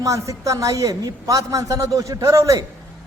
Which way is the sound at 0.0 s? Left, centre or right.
Right.